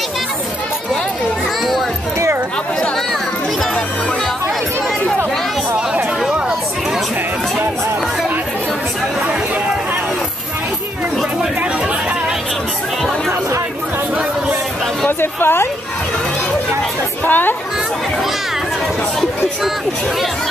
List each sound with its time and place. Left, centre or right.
15.0 s a woman's voice: left
17.2 s speech: left